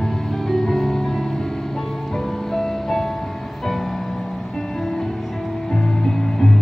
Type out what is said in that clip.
(no speech)